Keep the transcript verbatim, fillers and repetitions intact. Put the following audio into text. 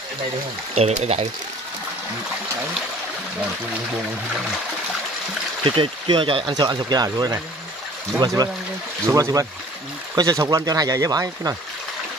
Đây đi không? Được, được, để đi. Chưa chưa chưa cho anh sụp anh sụp ra xuống đây này. Sụp lên, sụp lên. Sụp lên, sụp lên. Có sụp lên cho hai giờ dễ bỏ cái này.